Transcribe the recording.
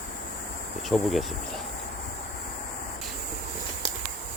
쳐보겠습니다.